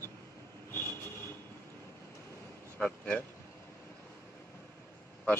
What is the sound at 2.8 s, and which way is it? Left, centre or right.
Speech, centre.